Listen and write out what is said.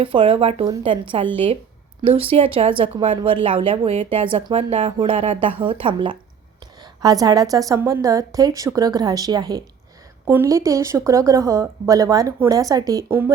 फळं वाटून त्यांचा लेप नृसिंहाच्या जखमांवर लावल्यामुळे त्या जखमांना होणारा दाह थांबला. हा झाडाचा संबंध थेट शुक्रग्रहाशी आहे. कुंडलीतील शुक्रग्रह बलवान होण्यासाठी.